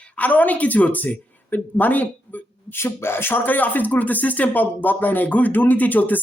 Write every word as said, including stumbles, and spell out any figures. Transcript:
আরো অনেক কিছু হচ্ছে। মানে সরকারি অফিসগুলোতে সিস্টেম বদলায় নাই, ঘুষ দুর্নীতি চলতেছে।